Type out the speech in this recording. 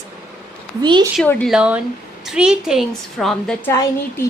We should learn three things from the tiny teacher.